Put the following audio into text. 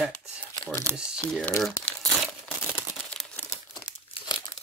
For this year.